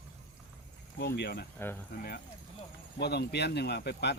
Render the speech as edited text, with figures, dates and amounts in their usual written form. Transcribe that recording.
วงเดียวนะ เออ นั่นแหละ บ่ต้องเปลี่ยน ยังว่าไปปัด